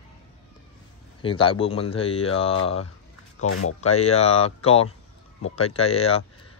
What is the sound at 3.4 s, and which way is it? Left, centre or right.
Speech, left.